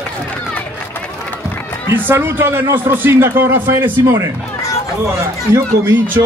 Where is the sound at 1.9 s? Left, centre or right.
Right.